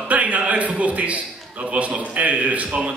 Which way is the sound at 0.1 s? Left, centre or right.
Right.